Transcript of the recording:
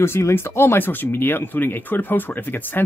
You'll see links to all my social media, including a Twitter post where if it gets 10